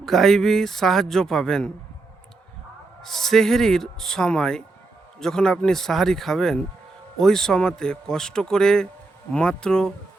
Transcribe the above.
গাইবি সাহায্য পাবেন। সেহরির সময় যখন আপনি সাহারি খাবেন, ওই সময়তে কষ্ট করে মাত্র